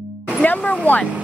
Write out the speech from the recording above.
Number 1.